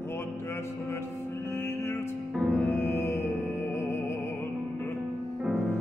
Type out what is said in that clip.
On desolate fields lorn.